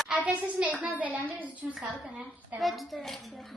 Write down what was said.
Arkadaşlar şimdi Ecnaz eğlendi. Biz üçümüz kaldık. Öner. Devam. Ve.